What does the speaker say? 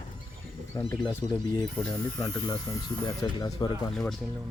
Front glass కూడా BA కూడా ఉంది. ఫ్రంట్ గ్లాస్ నుంచి back side glass వరకు అన్ని ఒరిజినల్.